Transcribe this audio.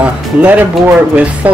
Letterboard with